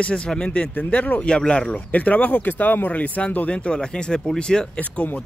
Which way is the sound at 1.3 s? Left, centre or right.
Centre.